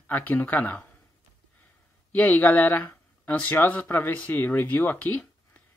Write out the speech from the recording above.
Aqui no canal. E aí, galera, ansiosos para ver esse review aqui?